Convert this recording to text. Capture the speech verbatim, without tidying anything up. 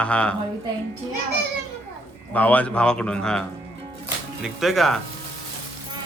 हा. मयुताईंची. भावा भावाकडून. हा, निघतोय का?